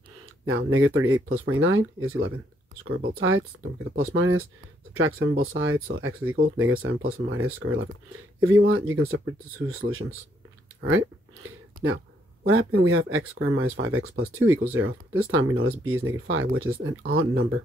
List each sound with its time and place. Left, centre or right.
0.5 s speech: right
11.7 s a sound: right
12.4 s speech: right